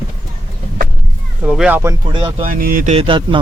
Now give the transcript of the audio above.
तर बघूया, आपण पुढे जातो आणि ते येतात.